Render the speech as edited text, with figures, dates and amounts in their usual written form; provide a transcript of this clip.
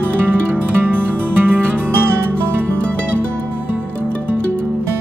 (no speech)